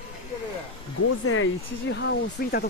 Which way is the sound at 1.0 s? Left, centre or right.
Left.